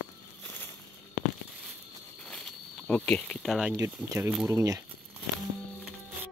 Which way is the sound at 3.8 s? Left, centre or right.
Right.